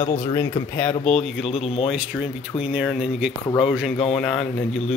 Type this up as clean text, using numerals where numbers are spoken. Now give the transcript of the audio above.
Metals are incompatible. You get a little moisture in between there, and then you get corrosion going on, and then you